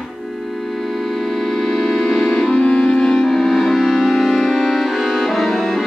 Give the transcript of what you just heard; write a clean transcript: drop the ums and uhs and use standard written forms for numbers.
(no speech)